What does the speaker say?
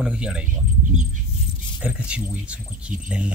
Wanda kake a rayuwa, kar ka ce wai so kake lalle.